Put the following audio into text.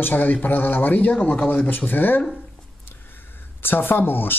Salga disparada la varilla, como acaba de suceder. Chafamos.